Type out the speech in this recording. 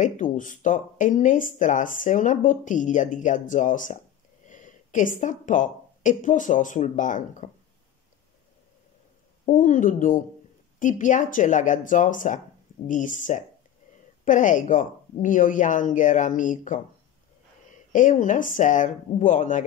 Vetusto e ne estrasse una bottiglia di gazzosa, che stappò e posò sul banco. Und du, ti piace la gazzosa? Disse. Prego, mio younger amico. È una sehr buona.